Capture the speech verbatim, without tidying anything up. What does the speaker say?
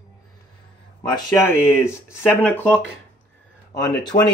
My show is seven o'clock on the twentieth.